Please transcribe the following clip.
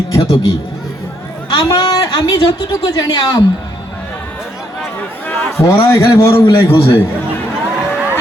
বিখ্যাত কি? আমি যতটুকু জানি আম। ওরা এখানে বড় গুলাই খোঁজে।